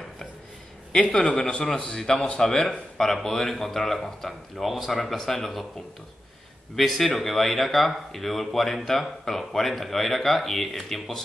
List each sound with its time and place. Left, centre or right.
1.0 s a man's voice: left
6.7 s speech: centre